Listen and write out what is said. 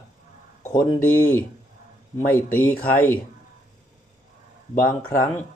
คนดีไม่ตีใคร บางครั้ง